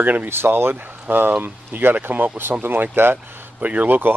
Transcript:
Going to be solid. You got to come up with something like that, but your local